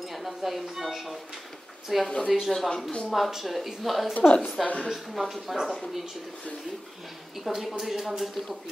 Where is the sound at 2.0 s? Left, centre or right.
Left.